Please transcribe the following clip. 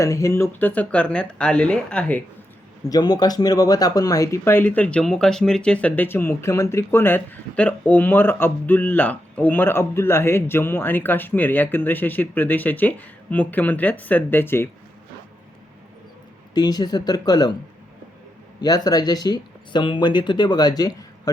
हे नुकतंच करण्यात आलेले आहे. जम्मू काश्मीरबाबत आपण माहिती पाहिली तर जम्मू काश्मीरचे सध्याचे मुख्यमंत्री कोण आहेत? तर ओमर अब्दुल्ला. ओमर अब्दुल्ला हे जम्मू आणि काश्मीर या केंद्रशासित प्रदेशाचे मुख्यमंत्री आहेत सध्याचे. 370 कलम याच राज्याशी संबंधित होते बघा, जे.